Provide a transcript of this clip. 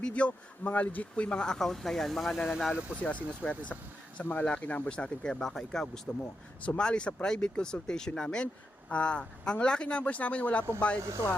Video, mga legit po yung mga account na yan, mga nananalo po sila, sinuswerte sa mga lucky numbers natin, kaya baka ikaw gusto mo sumali sa private consultation namin. Ang lucky numbers namin, wala pong bayad ito ha.